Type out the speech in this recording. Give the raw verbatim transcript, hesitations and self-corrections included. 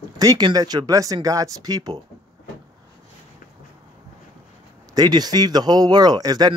Thinking that you're blessing God's people. They deceive the whole world. Is that